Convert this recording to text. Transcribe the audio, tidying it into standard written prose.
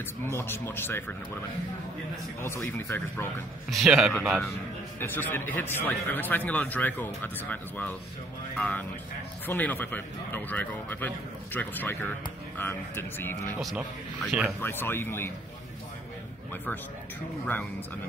It's much, much safer than it would have been. Also, Evenly Faker's broken. Yeah, a bit mad. It's just, it hits, like, I was expecting a lot of Draco at this event as well, and funnily enough, I played no Draco. I played Draco Striker and didn't see Evenly. Close enough. I saw Evenly my first two rounds and then